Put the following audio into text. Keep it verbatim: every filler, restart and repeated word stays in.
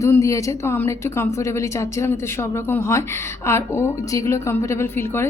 দিয়েছে। তো আমরা একটু কমফোর্টেবলি চাচ্ছিলাম যাতে সব রকম হয়, আর ও যেগুলো কমফোর্টেবল ফিল করে।